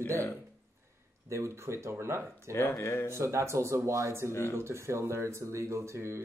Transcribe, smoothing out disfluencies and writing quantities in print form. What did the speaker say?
Today, they would quit overnight, you know? So that's also why it's illegal to film there. It's illegal to.